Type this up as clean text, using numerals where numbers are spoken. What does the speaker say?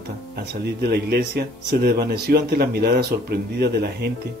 Al salir de la iglesia, se desvaneció ante la mirada sorprendida de la gente.